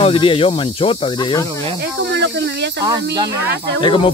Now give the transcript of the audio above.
Diría yo, manchota, diría yo. Es como lo que me había salido a mí hace Es como